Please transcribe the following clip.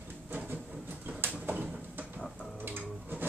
Uh-oh.